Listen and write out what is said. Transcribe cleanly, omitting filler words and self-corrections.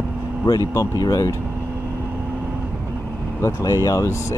Really bumpy road. Luckily I was